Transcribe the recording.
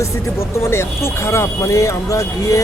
পরিস্থিতি বর্তমানে এত খারাপ, মানে আমরা গিয়ে।